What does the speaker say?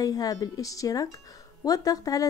عليها بالاشتراك والضغط على.